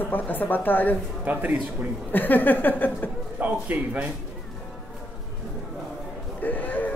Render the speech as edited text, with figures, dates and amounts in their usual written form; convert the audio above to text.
Essa batalha? Tá triste por enquanto. Tá ok, vai.